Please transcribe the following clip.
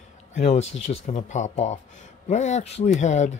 I know this is just going to pop off, but I actually had